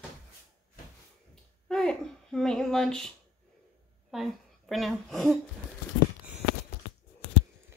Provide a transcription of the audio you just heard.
Alright, I'm eating lunch. Bye for now.